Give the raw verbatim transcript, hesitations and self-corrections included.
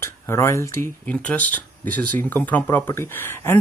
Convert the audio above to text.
royalty, interest. This is income from property. And